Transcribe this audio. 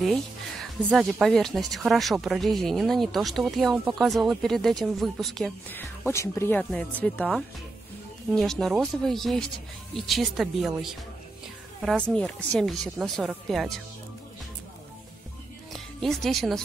Сзади поверхность хорошо прорезинена, не то, что вот я вам показывала перед этим в выпуске. Очень приятные цвета. Нежно-розовый есть и чисто белый. Размер 70 на 45. И здесь у нас